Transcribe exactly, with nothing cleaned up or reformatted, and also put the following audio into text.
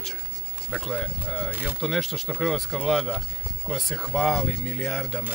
Dakle, je li to nešto što hrvatska vlada koja se hvali milijardama